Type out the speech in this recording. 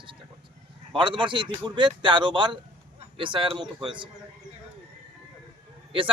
চেষ্টা করছে। ভারতবর্ষে ইতিপূর্বে 13 বার এসআইআর মতো হয়েছে।